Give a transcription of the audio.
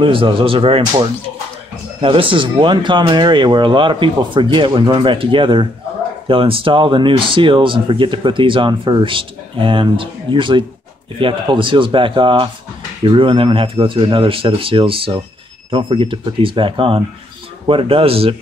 Lose those. Those are very important. Now this is one common area where a lot of people forget when going back together. They'll install the new seals and forget to put these on first. And usually if you have to pull the seals back off, you ruin them and have to go through another set of seals. So don't forget to put these back on. What it does is it